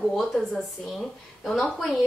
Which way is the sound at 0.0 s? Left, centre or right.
Centre.